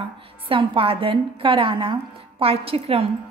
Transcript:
संपादन कराना, पाठ्यक्रम।